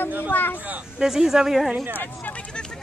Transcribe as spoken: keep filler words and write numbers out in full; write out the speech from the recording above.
Lizzie, he's over here, honey.